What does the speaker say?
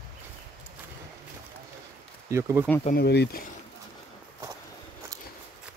Y yo que voy con esta neverita.